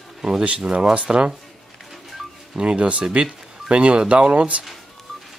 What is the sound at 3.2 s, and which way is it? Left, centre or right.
Speech, right.